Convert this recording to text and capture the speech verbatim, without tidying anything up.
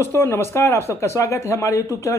दोस्तों नमस्कार, आप सबका स्वागत है हमारे यूट्यूब चैनल।